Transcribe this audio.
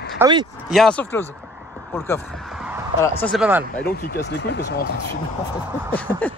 Ah oui, il y a un soft close pour le coffre. Voilà, ça c'est pas mal. Bah, donc il casse les couilles parce qu'on est en train de filmer en fait.